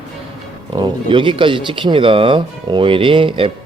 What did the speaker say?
여기까지 찍힙니다. 오일이.